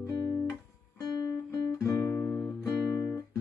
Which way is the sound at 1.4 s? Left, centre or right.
Left.